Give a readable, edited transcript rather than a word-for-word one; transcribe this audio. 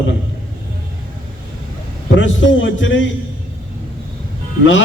ప్రస్తుతం వచ్చినాయి.